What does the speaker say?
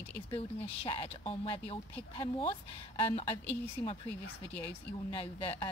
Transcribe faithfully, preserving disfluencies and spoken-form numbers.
Is building a shed on where the old pig pen was. Um, I've, if you've seen my previous videos, you'll know that um,